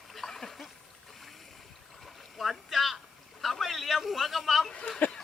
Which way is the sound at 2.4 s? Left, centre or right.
Centre.